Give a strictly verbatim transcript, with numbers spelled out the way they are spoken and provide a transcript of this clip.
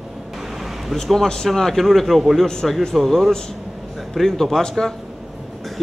Βρισκόμαστε σε ένα καινούριο κρεοπωλείο στους Αγίους Θεοδόρους πριν το Πάσχα.